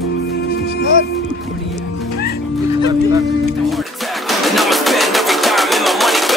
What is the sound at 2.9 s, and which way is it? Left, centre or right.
Music, centre.